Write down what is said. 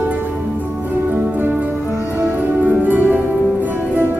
(no speech)